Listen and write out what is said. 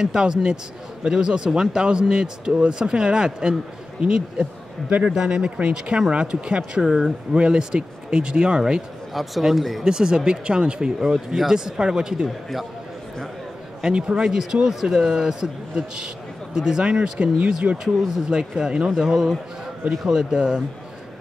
10,000 nits, but there was also 1,000 nits, or something like that. And you need a better dynamic range camera to capture realistic HDR, right? Absolutely. And this is a big challenge for you. Or this is part of what you do. Yeah. Yeah. And you provide these tools so the designers can use your tools as like, you know, the whole, what do you call it, the